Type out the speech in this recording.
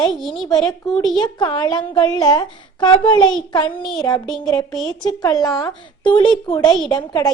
இனி வரக்கூடிய காலங்கள்ல கவலை, கண்ணீர் அப்படிங்கிற பேச்சுக்கெல்லாம் துளி கூட இடம்.